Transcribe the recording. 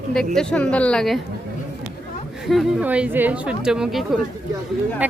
দেখতে সুন্দর লাগে। ওই যে সূর্যমুখী ফুল।